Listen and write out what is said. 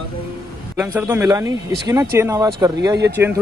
Silencer तो मिला नहीं, इसकी ना चेन आवाज़ कर रही है, ये चेन।